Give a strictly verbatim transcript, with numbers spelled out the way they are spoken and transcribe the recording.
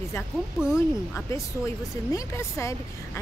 Eles acompanham a pessoa e você nem percebe.